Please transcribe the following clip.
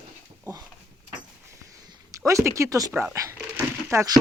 О. Ось такі то справи. Так що.